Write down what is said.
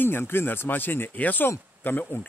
Ingen kvinner som jeg kjenner er sånn. De er ordentlig.